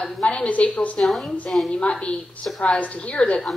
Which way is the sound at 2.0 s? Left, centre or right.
Centre.